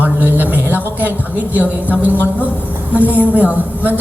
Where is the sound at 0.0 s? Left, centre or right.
Right.